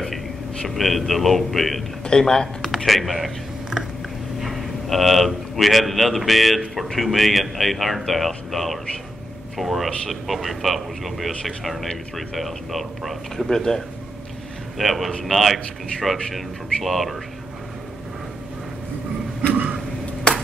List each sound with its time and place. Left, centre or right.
0.7 s speech: centre
2.0 s speech: centre
2.9 s speech: centre
4.4 s a man's voice: centre
13.5 s a man's voice: centre
14.8 s speech: centre
19.5 s a sound: right